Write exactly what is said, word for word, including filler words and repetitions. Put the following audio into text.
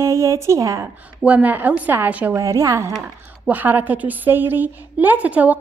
بناياتها وما أوسع شوارعها، وحركة السير لا تتوقف.